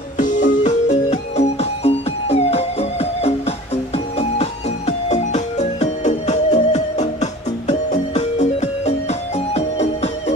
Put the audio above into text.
(no speech)